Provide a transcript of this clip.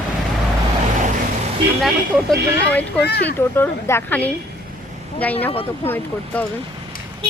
আমরা এখন টোটোর জন্য ওয়েট করছি, টোটোর দেখা নেই, জানি না কতক্ষণ ওয়েট করতে হবে।